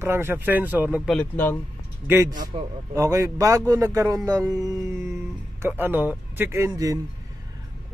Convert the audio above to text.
Crankshaft sensor, nagpalit ng gauge. Opo, opo. Okay, bago nagkaroon ng check engine,